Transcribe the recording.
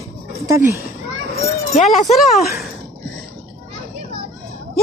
Tani. Yalla, Sarah.